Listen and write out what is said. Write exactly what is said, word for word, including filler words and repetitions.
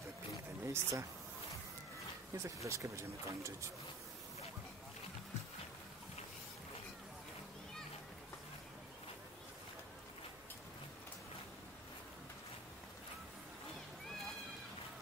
Piękne miejsce. I za chwileczkę będziemy kończyć.